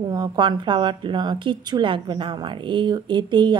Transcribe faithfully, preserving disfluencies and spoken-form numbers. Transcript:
Cornflour কিচ্ছু লাগবে না আমার, এই এতেই।